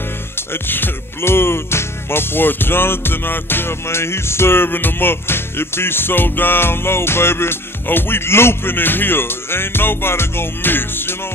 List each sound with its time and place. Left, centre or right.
0.5 s music: left